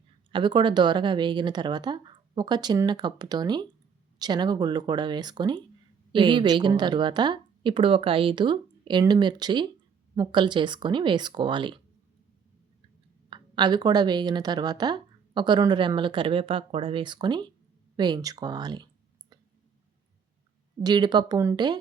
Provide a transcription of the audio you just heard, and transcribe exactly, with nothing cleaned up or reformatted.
అవి కూడా దోరగా వేగిన తర్వాత ఒక చిన్న కప్పుతోని శనగగుళ్ళు కూడా వేసుకొని ఇవి వేగిన తర్వాత ఇప్పుడు ఒక ఐదు ఎండుమిర్చి ముక్కలు చేసుకొని వేసుకోవాలి. అవి కూడా వేగిన తర్వాత ఒక రెండు రెమ్మలు కరివేపాకు కూడా వేసుకొని వేయించుకోవాలి. జీడిపప్పు ఉంటే.